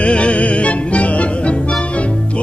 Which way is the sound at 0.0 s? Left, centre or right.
Left.